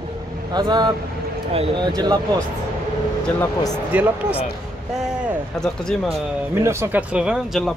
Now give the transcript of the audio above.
هذا ديال la poste، ديال la poste. ديال la poste. هذا قديم، 1980 ديال la.